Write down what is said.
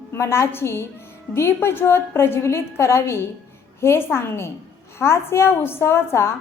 मनाची दीपज्योत प्रज्वलित करावी हे सांगणे हाच या उत्सवाचा.